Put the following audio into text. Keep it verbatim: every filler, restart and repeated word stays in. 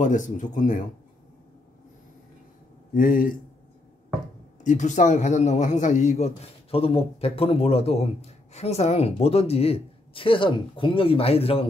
됐으면 좋겠네요. 예, 이 불상을 가졌나면 항상 이거 저도 뭐 백 퍼센트는 몰라도 항상 뭐든지 최선 공력이 많이 들어간.